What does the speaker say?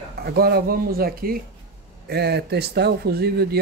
Agora vamos aqui testar o fusível de